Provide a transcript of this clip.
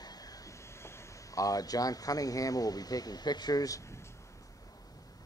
John Cunningham will be taking pictures.